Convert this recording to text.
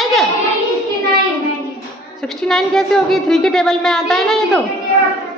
क्या? 69 कैसे होगी? 3 के टेबल में आता है ना ये तो।